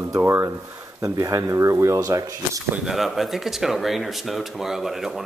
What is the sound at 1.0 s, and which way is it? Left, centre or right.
Speech, right.